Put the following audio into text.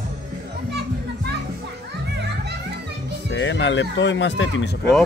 Σε ένα λεπτό είμαστε έτοιμοι.